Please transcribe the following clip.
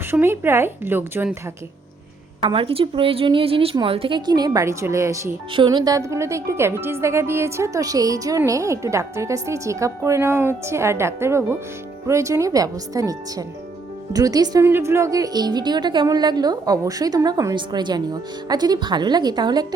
সবসময়ই প্রায় লোকজন থাকে। আমার কিছু প্রয়োজনীয় জিনিস মল থেকে কিনে বাড়ি চলে আসি। সোনুর দাঁতগুলোতে একটু ক্যাভিটিস দেখা দিয়েছে, তো সেই জন্যে একটু ডাক্তারের কাছ থেকে চেক আপ করে নেওয়া হচ্ছে, আর ডাক্তারবাবু প্রয়োজনীয় ব্যবস্থা নিচ্ছেন। দ্রুতিস ফ্যামিলি ব্লগের এই ভিডিওটা কেমন লাগলো অবশ্যই তোমরা কমেন্টস করে জানিও, আর যদি ভালো লাগে তাহলে একটা